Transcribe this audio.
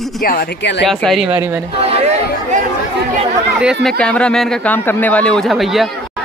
क्या बात है, क्या शायरी मारी मैंने। देश में कैमरामैन का काम करने वाले ओझा भैया।